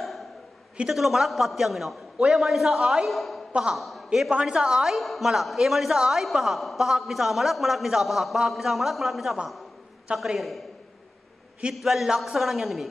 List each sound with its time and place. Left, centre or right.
0.8 s a man's voice: centre
4.3 s a woman's voice: centre
4.9 s a man's voice: centre
11.7 s a man's voice: centre